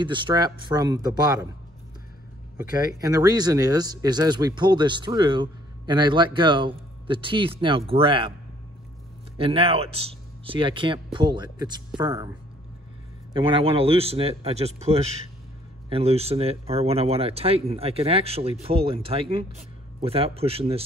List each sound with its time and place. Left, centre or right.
0.0 s speech: centre
3.0 s speech: centre
9.4 s speech: centre
13.3 s speech: centre